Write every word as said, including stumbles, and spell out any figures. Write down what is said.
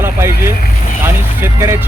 पाहिजे आणि शेतकऱ्याची.